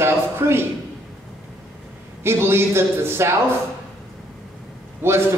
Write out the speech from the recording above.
South Creed. He believed that the South was to